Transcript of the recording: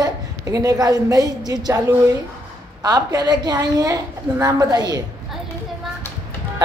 लेकिन एक आज नई चीज़ चालू हुई। आप क्या लेके आई हैं, अपना नाम बताइए। अरुणिमा।